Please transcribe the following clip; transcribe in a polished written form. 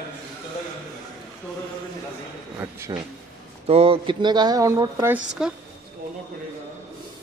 अच्छा, तो कितने का है on road price इसका?